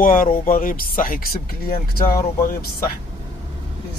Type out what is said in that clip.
وباغي بصح يكسب clients كتار وباغي بصح.